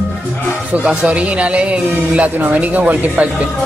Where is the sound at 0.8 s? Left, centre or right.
Right.